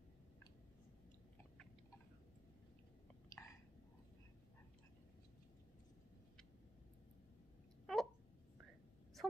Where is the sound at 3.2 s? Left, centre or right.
Centre.